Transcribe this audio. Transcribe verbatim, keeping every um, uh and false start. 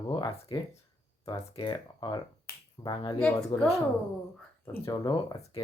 আজকে। তো আজকে আর বাঙালি ওয়ার্ডগুলো শুনবো। তো চলো আজকে।